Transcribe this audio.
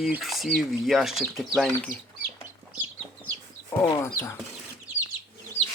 Їх всі в ящик тепленький. О, так.